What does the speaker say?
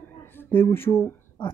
تُہۍ وٕچھِو اَتھ۔